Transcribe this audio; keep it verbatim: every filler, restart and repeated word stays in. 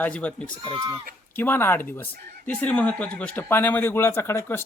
अजिबात मिक्स करायची नाही, किमान आठ दिवस. तिसरी महत्त्वाची गोष्ट, पाण्यामध्ये गुळाचा खडा किंवा.